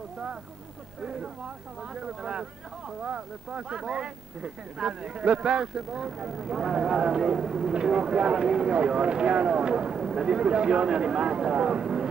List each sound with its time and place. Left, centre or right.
2.0 s speech: right
9.9 s speech: centre
10.2 s speech: right